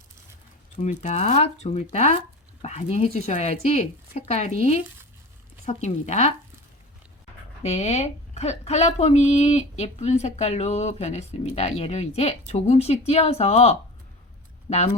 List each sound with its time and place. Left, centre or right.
0.8 s speech: left
7.6 s speech: left